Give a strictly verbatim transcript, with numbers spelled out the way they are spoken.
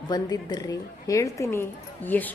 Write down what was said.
ಬಂದಿದ್ರಿ. ಹೇಳ್ತೀನಿ ಎಷ್ಟು.